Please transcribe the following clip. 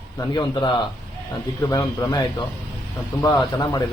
ನನಗೆ ಒಂಥರ ದಿಕ್ಕು ಭ್ರಮೆ ಆಯಿತು. ತುಂಬ ಚೆನ್ನಾಗಿ ಮಾಡಿದ್ರು.